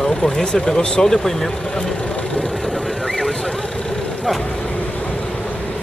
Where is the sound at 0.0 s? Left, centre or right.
Left.